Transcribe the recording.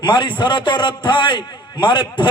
મારી શરતો રદ થાય, મારે.